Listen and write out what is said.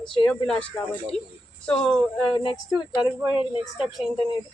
శ్రేయోభిలాష్ కాబట్టి. So next జరగబోయే next steps ఏంటనేది.